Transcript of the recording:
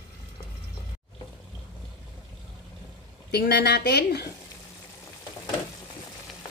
Tingnan natin.